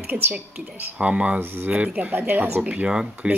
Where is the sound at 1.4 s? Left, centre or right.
Right.